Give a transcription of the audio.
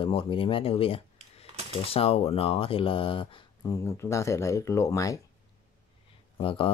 11 mm nha quý vị nhé. Phía sau của nó thì là chúng ta có thể lấy lộ máy và có.